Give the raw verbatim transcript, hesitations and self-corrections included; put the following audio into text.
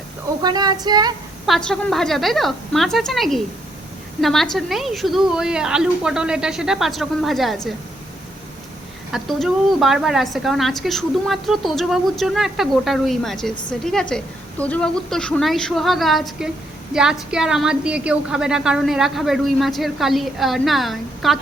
ওখানে আছে পাঁচ রকম ভাজা, তাই তো? মাছ আছে নাকি? না, মাছ নেই, শুধু ওই আলু পটল এটা সেটা পাঁচ রকম ভাজা আছে। আর তোজোবাবু বারবার আসছে, কারণ আজকে শুধুমাত্র তোজোবাবুর জন্য একটা গোটা রুই মাছ এসছে, ঠিক আছে? তোজোবাবুর তো সোনাই সোহাগা আজকে, যে আজকে আর আমার দিয়ে কেউ খাবে না, কারণ এরা খাবে রুই মাছের কালি না।